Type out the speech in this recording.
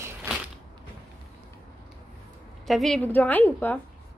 T'as vu les boucles d'oreilles ou pas?